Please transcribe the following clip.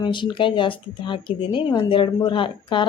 ಮೆಣಸಿನ್ಕಾಯಿ ಜಾಸ್ತಿ ಹಾಕಿದ್ದೀನಿ. ಒಂದು 2-3 ಖಾರ.